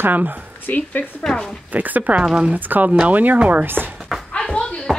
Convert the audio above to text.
Come. See, fix the problem. Fix the problem. It's called knowing your horse. I told you the